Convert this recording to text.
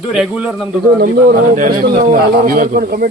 ಇದು ರೆಗ್ಯುಲರ್ ನಮ್ದು. ಇದು ನಮ್ದು, ನಾವು personal, ನಾವು ಎಲ್ಲರೂ ಸೇರ್ಕೊಂಡು.